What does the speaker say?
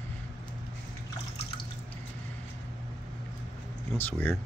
That's weird.